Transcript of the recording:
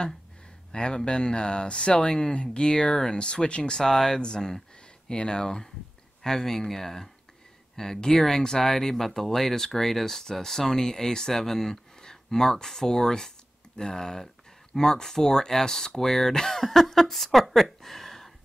I haven't been selling gear and switching sides and, you know, having gear anxiety about the latest, greatest Sony A7 Mark IV, Mark IV S squared. Sorry.